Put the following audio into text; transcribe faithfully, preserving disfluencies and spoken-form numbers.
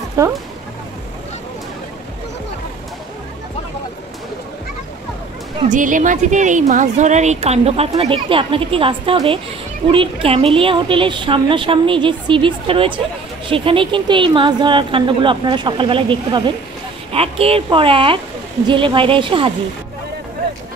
তো জেলে মাঝিদের এই মাছ ধরার এই কাণ্ড কারখানা দেখতে আপনাকে ঠিক আসতে হবে পুরীর ক্যামেলিয়া হোটেলের সামনাসামনি যে সি বিচটা রয়েছে, সেখানেই কিন্তু এই মাছ ধরার কাণ্ডগুলো আপনারা সকালবেলায় দেখতে পাবেন। একের পর এক জেলে ভাইরা এসে হাজির।